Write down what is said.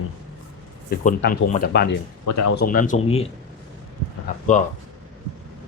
เป็นคนตั้งธงมาจากบ้านเองว่าจะเอาทรงนั้นทรงนี้ นะครับ ก็